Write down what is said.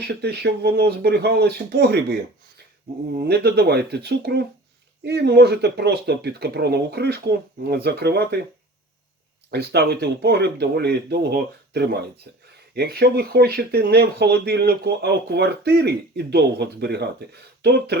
Хочете, щоб воно зберігалось у погребі, не додавайте цукру і можете просто під капронову кришку закривати і ставити у погреб, доволі довго тримається. Якщо ви хочете не в холодильнику, а в квартирі і довго зберігати, то